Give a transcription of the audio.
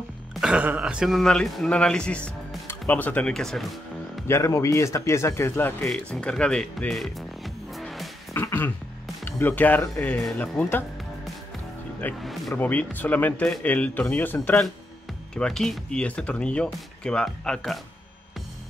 Haciendo un análisis, vamos a tener que hacerlo. Ya removí esta pieza que es la que se encarga de bloquear la punta. Sí, removí solamente el tornillo central que va aquí y este tornillo que va acá.